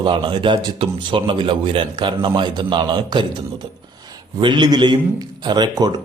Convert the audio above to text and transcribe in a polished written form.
അതാണ് രാജ്യത്തും സ്വർണ്ണവില ഉയരാൻ കാരണമായതെന്നാണ് കരുതുന്നത്. വെള്ളിവിലയും റെക്കോർഡ്.